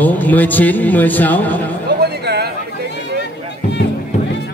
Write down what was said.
19-16.